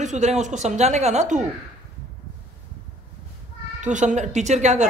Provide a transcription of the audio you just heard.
सुधरेगा, उसको समझाने का ना तू। तू समझ, टीचर क्या कर।